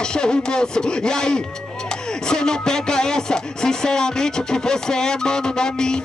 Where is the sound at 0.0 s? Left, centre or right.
Centre.